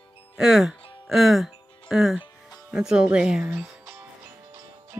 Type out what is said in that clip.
That's all they have.